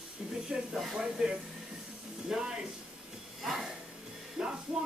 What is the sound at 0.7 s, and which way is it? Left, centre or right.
Speech, centre.